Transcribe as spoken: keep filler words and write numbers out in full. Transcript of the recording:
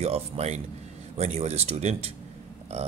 Of mine when he was a student.